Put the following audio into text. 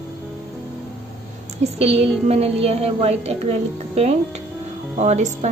इसके लिए मैंने लिया है white acrylic paint और